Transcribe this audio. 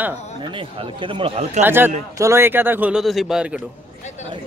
نہیں، نہیں، ہلکے تے مڑ ہلکا۔ اچھا، چلو اک ادھا کھولو تسیں، باہر کڈھو۔